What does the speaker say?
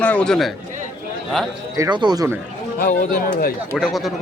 হয় ওজনে? হ্যাঁ। এটাও তো ওজনে। হ্যাঁ, ওজনের ভাই। ওটা কতটুকু?